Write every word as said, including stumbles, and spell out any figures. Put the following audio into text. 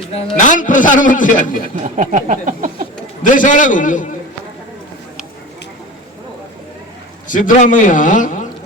ನಾನ್ ಪ್ರಧಾನಮಂತ್ರಿ ಆಗ್ಲಿ, ದೇಶ ಹಾಳಾಗೋಗ್ಲಿ. ಸಿದ್ದರಾಮಯ್ಯ.